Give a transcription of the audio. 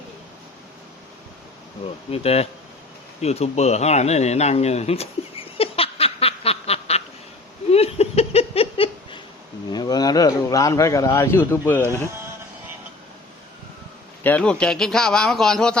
โอ้ มีแต่ยูทูบเบอร์ทั้งนั้นเลยนี่ นั่งอยู่ นี่เบิ่งเอาเด้อ ลูกหลานไผก็ได้ ยูทูบเบอร์นะ แกะลูกแกะกินข้าว วางไว้ก่อนโทรศัพท์